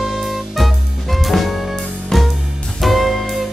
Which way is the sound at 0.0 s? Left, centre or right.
Centre.